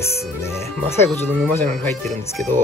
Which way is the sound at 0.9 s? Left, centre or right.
Centre.